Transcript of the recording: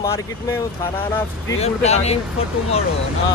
Market में वो खाना आना स्ट्रीट फूड पे खा के। For tomorrow.